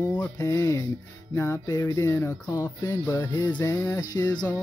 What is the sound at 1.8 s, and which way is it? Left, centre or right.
Speech, left.